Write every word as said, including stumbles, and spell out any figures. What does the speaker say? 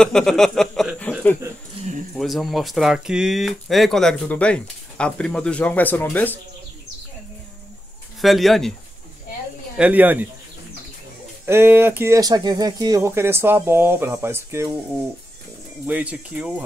Hoje vamos mostrar aqui. Ei, colega, tudo bem? A prima do João, como é seu nome mesmo? Feliane. Eliane. Eliane. É, aqui, Chaguinha, vem aqui, eu vou querer só abóbora, rapaz, porque o, o, o leite aqui, o